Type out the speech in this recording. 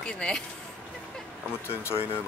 웃기네. 아무튼 저희는.